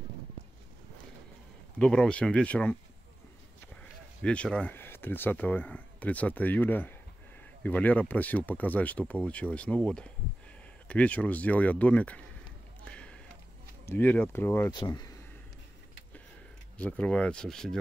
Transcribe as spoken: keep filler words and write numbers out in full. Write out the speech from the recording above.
Доброго всем вечером. Вечера тридцатого, тридцатого июля. И Валера просил показать, что получилось. Ну вот, к вечеру сделал я домик. Двери открываются, закрываются, все дела.